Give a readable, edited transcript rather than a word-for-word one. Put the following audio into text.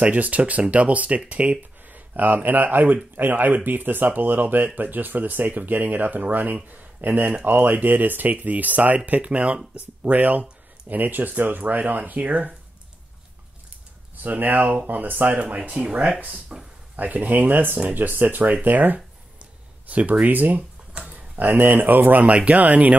I just took some double stick tape, and I would beef this up a little bit, but just for the sake of getting it up and running. And then all I did is take the side pick mount rail, and it just goes right on here. So now on the side of my T-Rex, I can hang this, and it just sits right there. Super easy. And then over on my gun, you know,